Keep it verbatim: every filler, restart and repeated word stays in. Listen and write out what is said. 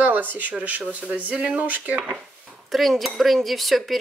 Осталось еще решила сюда зеленушки. Тренди-бренди все пере...